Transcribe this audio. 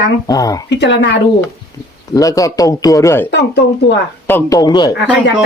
ลัง พิจารณาดู แล้วก็ตรงตัวด้วย ต้องตรงตัว ต้องตรงด้วย ใครอยาก